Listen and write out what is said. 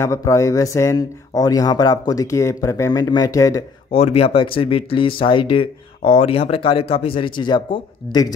यहाँ पर प्राइवेशन और यहाँ पर आपको देखिए पेमेंट मेथड और भी यहाँ पर एक्सेसिबिलिटी साइड और यहाँ पर काफ़ी सारी चीज़ें आपको दिख।